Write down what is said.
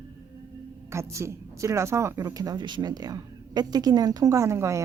같이 찔러서 이렇게 넣어주시면 돼요. 빼뜨기는 통과하는 거예요.